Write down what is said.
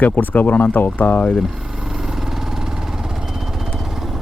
ಕುಡ್ಸ್ಕೊಬರೋಣ ಅಂತ ಹೋಗ್ತಾ ಇದ್ದೀನಿ.